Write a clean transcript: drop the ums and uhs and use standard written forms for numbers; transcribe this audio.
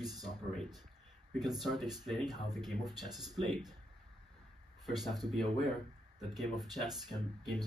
Pieces operate, we can start explaining how the game of chess is played. First, have to be aware that games